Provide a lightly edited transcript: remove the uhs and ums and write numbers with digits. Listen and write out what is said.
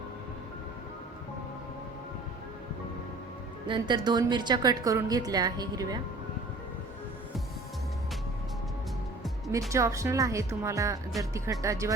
नंतर 2 मिरच्या कट करून घेतल्या आहे हिरव्या. मिरच्या ऑप्शनल आहे, तुम्हाला जर तिखट अजिबात.